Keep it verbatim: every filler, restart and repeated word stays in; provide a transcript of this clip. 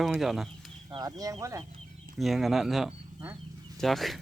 ของเจ้านะ ขาดเงียงพ้นเลย เงียงอันนั้นเจ้า ฮะ จัก